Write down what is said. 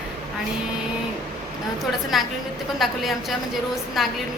आणि थोडंसं नागली नृत्य पण दाखवले आमच्या, म्हणजे रोज नागली.